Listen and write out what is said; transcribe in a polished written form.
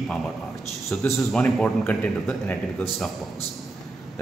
Palmar arch. So this is one important content of the anatomical snuffbox.